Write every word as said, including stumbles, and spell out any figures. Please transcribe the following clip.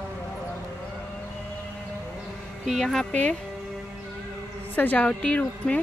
यहाँ पे सजावटी रूप में।